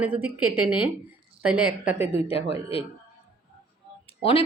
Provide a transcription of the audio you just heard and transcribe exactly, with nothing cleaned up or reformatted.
যদি কেটে নেয় তাহলে একটাতে দুইটা হয়। এই অনেক।